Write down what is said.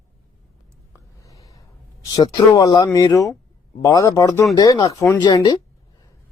శత్రువు వల్ల మీరు బాధపడుతుంటే నాకు ఫోన్ చేయండి.